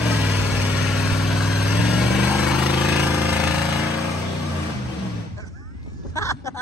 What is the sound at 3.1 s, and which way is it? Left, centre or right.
Jackhammer, centre.